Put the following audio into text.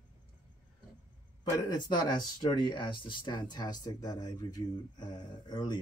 But it's not as sturdy as the Standtastic that I reviewed earlier.